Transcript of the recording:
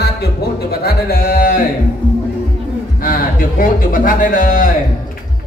จุดพลุจุดประทัดได้เลย จุดพลุจุดประทัดได้เลย